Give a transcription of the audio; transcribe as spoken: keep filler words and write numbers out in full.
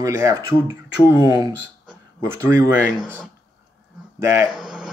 Really have two two rooms with three rings that.